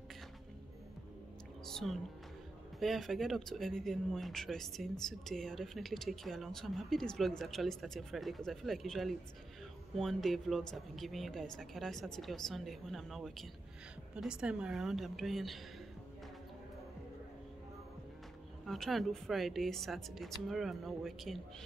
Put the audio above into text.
Soon. But yeah, if I get up to anything more interesting today, I'll definitely take you along. So I'm happy this vlog is actually starting Friday, because I feel like usually it's one day vlogs I've been giving you guys, like either Saturday or Sunday when I'm not working. But this time around, I'll try and do Friday, Saturday. Tomorrow I'm not working.